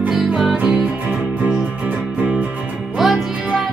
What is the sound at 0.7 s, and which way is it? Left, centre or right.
Music, right.